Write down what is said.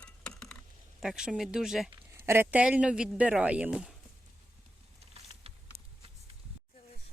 Так що ми дуже ретельно відбираємо.